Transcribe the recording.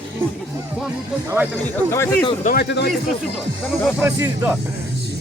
Давайте мені, давайте, давайте, давайте. Быстро сюда. Ну попросили, да.